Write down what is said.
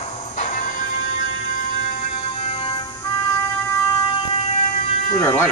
Where's our light?